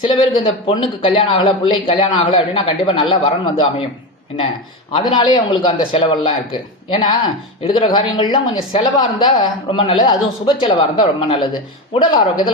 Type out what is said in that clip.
சில பேருக்கு இந்த பொண்ணுக்கு கல்யாணம் ஆகலை, பிள்ளைக்கு கல்யாணம் ஆகலை அப்படின்னா கண்டிப்பாக நல்லா வரன் வந்து அமையும். என்ன, அதனாலே அவங்களுக்கு அந்த செலவெல்லாம் இருக்குது. ஏன்னா எடுக்கிற காரியங்கள்லாம் கொஞ்சம் செலவாக இருந்தால் ரொம்ப நல்லது. அதுவும் சுப செலவாக இருந்தால் ரொம்ப நல்லது. உடல் ஆரோக்கியத்தில்.